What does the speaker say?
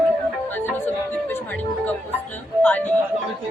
माझं नाव सवित्री रुपेश महाडिक, मुक्काम पोस्ट पाली.